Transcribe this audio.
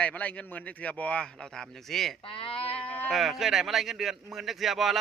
ได้มาลัยเงินหมื่นจักเทื่อบ่ ลาวถามจังซี่ เออ เคยได้มาลัยเงินเดือนหมื่นจักเทื่อบ่ ลา